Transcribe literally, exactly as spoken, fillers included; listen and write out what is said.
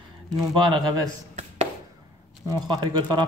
المبالغة بس، مو واحد يقول.